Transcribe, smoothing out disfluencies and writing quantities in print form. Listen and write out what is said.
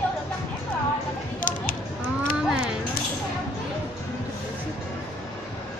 Oh, man.